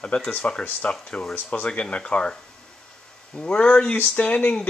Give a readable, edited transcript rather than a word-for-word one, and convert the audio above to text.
I bet this fucker's stuck too. We're supposed to get in a car. Where are you standing,